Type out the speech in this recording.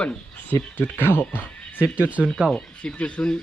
10.9 10.09 10.0.